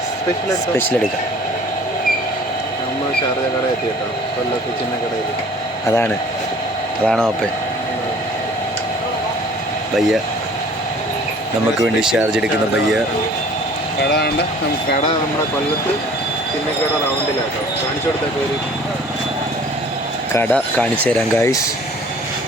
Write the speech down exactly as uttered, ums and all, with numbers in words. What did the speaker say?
Special. Special എടുക്കാം. നമ്മൾ Sharjah കട എത്തി കേട്ടോ, കൊല്ലത്ത് ചിന്നക്കടയിൽ. അതാണ് അതാണ് ഓപ്പൻ ബയ്യ, നമുക്ക് വേണ്ടി ഷാർജ എടുക്കുന്ന ബയ്യ. കട കണ്ട കട നമ്മുടെ കൊല്ലത്ത് ചിന്നക്കട റൗണ്ടിലാട്ടോ. കാണിച്ചു കൊടുത്ത പേര്. കട കാണിച്ചു തരാം ഗൈസ്.